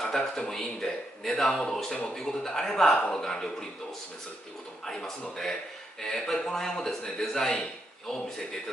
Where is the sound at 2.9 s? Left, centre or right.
Left.